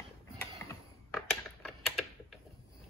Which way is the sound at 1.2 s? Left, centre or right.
Centre.